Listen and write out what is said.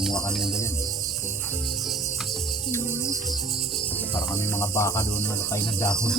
Kumuha kami ng ganyan. Para kami mga baka doon nagkakain ng dahon.